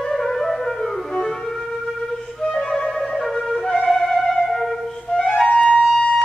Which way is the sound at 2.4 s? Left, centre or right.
Centre.